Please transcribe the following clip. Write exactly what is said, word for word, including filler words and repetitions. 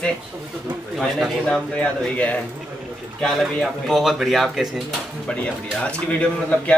Finally नाम तो याद हो ही गया है। क्या हाल है भैया आपके? बहुत बढ़िया, आप कैसे हैं? बढ़िया बढ़िया। आज की वीडियो में मतलब क्या।